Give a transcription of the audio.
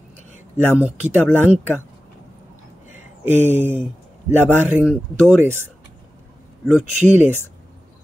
La mosquita blanca, la barrendores, los chiles.